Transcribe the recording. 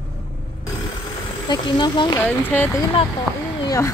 Tag kis no hlob nkawd ntshe twb laj tos wb yom.